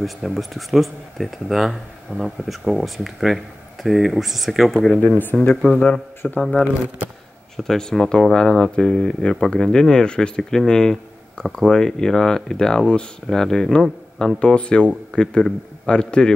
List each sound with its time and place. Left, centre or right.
0.0 s speech: centre
5.0 s speech: left
7.5 s speech: centre
10.7 s a sound: centre
11.5 s speech: centre